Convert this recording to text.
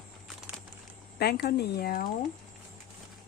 แป้งข้าวเหนียว